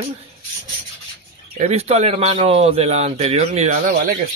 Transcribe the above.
He visto al hermano de la anterior nidada, ¿vale? Que